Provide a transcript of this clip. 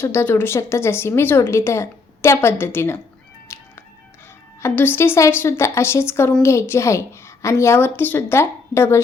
सुद्धा जोडू शकता, जशी मी जोडली त्या पद्धतीनं. दुसरी साईडसुद्धा अशीच करून घ्यायची आहे आणि यावरती सुद्धा डबल.